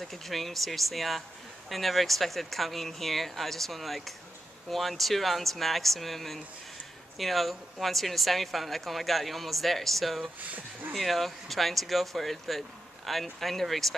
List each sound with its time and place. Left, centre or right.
0.0 s speech: centre
10.4 s speech: right
10.9 s speech: centre